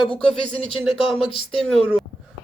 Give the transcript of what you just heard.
Bu kafesin içinde kalmak istemiyorum.